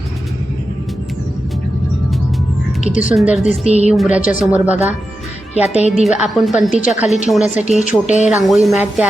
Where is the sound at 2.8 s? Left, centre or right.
Left.